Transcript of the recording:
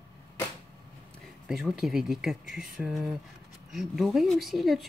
Ben, je vois qu'il y avait des cactus dorés aussi là-dessus.